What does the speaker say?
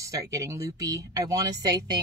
Start getting loopy. I want to say things.